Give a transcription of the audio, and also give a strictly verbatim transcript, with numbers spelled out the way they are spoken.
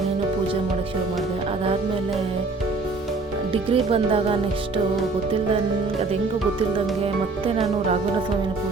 ಪೂಜೆ ಮಾಡೋಕ್ಕೆ ಶುರು ಮಾಡಿದೆ. ಅದಾದಮೇಲೆ ಡಿಗ್ರಿ ಬಂದಾಗ ನೆಕ್ಸ್ಟು ಗೊತ್ತಿಲ್ದಂಗೆ, ಅದು ಹೆಂಗೋ ಗೊತ್ತಿಲ್ದಂಗೆ ಮತ್ತೆ ನಾನು ರಾಘವೇಂದ್ರ ಸ್ವಾಮಿನ ಪೂಜೆ.